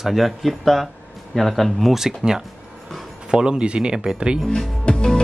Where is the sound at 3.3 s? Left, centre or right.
Right.